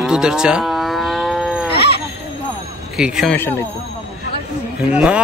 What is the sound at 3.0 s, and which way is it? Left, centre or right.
Speech, centre.